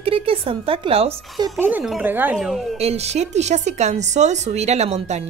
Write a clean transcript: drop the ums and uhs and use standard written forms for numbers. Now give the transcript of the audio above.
Cree que Santa Claus le piden un regalo. El Yeti ya se cansó de subir a la montaña.